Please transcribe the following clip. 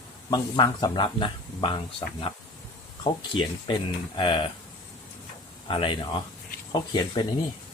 บางสำรับนะ บางสำรับ เขาเขียนเป็น อะไรเนาะเขาเขียนเป็นไอ้นี่